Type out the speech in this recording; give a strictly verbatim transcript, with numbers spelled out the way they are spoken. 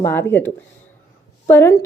આવ્યું હતું, પરંતુ.